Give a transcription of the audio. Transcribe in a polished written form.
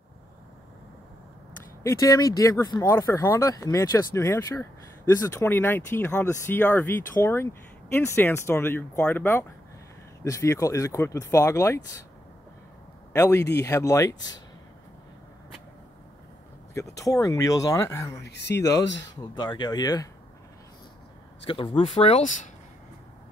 Hey Tammy, Dan Griffin from AutoFair Honda in Manchester, New Hampshire. This is a 2019 Honda CR-V Touring in Sandstorm that you inquired about. This vehicle is equipped with fog lights, LED headlights. It's got the touring wheels on it. I don't know if you can see those. A little dark out here. It's got the roof rails.